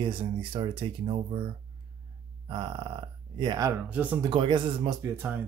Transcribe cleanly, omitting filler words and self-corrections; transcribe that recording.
And they started taking over. Yeah, I don't know. Just something cool. I guess this must be a tie.